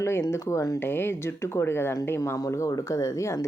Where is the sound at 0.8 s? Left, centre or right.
Left.